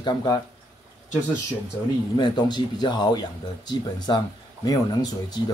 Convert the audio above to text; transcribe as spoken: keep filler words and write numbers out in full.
感觉就是选择力里面的东西比较好养的，基本上没有冷水鸡的。